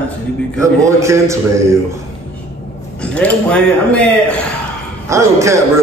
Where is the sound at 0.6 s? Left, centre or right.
Centre.